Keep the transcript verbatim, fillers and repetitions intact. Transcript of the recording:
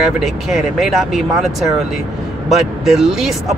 Wherever they can. It may not be monetarily, but the least